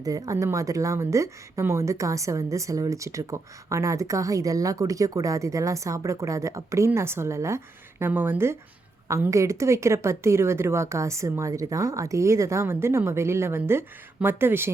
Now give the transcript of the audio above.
அந்த மாதிரிலாம் வந்து நம்ம வந்து காசை வந்து செலவழிச்சிட்ருக்கோம். ஆனால் அதுக்காக இதெல்லாம் குடிக்கக்கூடாது, இதெல்லாம் சாப்பிடக்கூடாது அப்படின்னு நான் சொல்லலை. நம்ம வந்து அங்கே எடுத்து வைக்கிற 10, 20 ரூபா காசு மாதிரி தான் அதே இதை தான் வந்து நம்ம வெளியில் வந்து மற்ற விஷயம்.